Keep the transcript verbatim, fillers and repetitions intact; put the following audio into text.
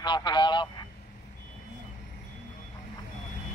Out.